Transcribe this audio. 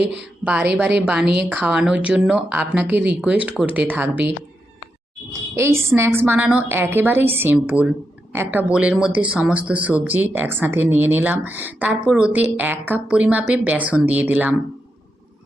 বারে বারে বানিয়ে খাওয়ানোর জন্য আপনাকে রিকোয়েস্ট করতে থাকবে। এই স্ন্যাক্স বানানো একেবারেই সিম্পল। একটা বোলের মধ্যে সমস্ত সবজি একসাথে নিয়ে নিলাম, তারপর ওতে 1 কাপ পরিমাপে বেসন দিয়ে দিলাম।